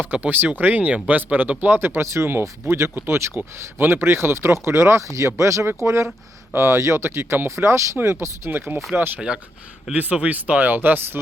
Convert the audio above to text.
По всій Україні без передоплати працюємо в будь-яку точку. Вони приїхали в трьох кольорах: є бежевий колір, є отакий камуфляж. Ну, він по суті не камуфляж, а як лісовий стайл, да, з